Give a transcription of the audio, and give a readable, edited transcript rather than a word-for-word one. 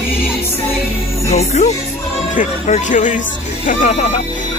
Goku? Hercules?